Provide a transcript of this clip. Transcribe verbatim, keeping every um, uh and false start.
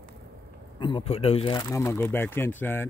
I'm gonna put those out and I'm gonna go back inside.